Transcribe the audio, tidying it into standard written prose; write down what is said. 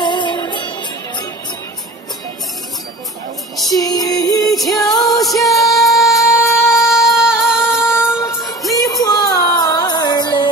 细雨就像梨花泪。